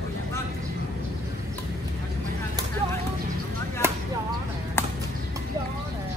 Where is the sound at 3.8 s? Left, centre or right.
Centre.